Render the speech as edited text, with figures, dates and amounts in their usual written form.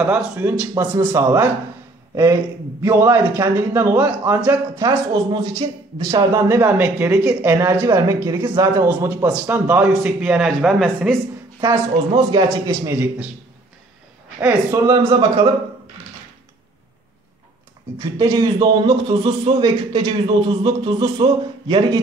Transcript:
Kadar suyun çıkmasını sağlar. Bir olaydı, kendiliğinden olay. Ancak ters ozmoz için dışarıdan ne vermek gerekir? Enerji vermek gerekir. Zaten ozmotik basınçtan daha yüksek bir enerji vermezseniz ters ozmoz gerçekleşmeyecektir. Evet, sorularımıza bakalım. Kütlece %10'luk tuzlu su ve kütlece %30'luk tuzlu su yarı